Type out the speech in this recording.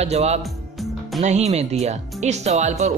जवाब नहीं में दिया। इस सवाल पर।